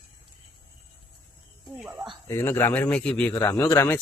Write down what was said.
ও বাবা। এই জন্য গ্রামের মেয়েকে বিয়ে করা। আমিও গ্রামে।